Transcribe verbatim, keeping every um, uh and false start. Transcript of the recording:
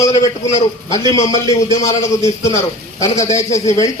మొదలు పెట్టుకున్నారు, మళ్ళీ మమ్మల్ని ఉద్యమాలకు తీస్తున్నారు. కనుక దయచేసి వెంటనే.